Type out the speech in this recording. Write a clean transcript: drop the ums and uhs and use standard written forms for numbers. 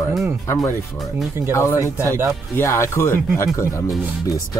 I'm ready for it. You can get all fake tanned up. Yeah, I could. I mean, it'd be a